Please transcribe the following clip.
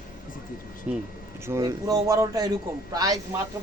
পুরো ওভারঅলটা এরকম, প্রাইস মাত্র।